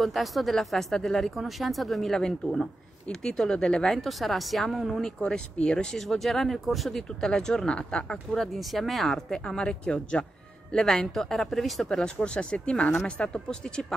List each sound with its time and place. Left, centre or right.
0.0 s speech: centre
5.0 s speech: centre
5.9 s speech: centre
6.9 s speech: centre
8.5 s speech: centre
9.6 s speech: centre
11.9 s speech: centre